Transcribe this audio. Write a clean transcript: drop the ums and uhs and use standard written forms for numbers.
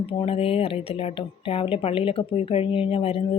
പോണതേ അറിയത്തില്ല കേട്ടോ. രാവിലെ പള്ളിയിലൊക്കെ പോയി കഴിഞ്ഞ് കഴിഞ്ഞാൽ വരുന്നത്.